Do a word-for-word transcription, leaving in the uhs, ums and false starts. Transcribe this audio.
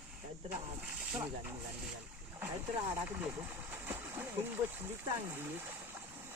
काहीतरी आड- निघाल निघाल निघाल, काहीतरी आडाक गेलो. तुम बसली चांगली.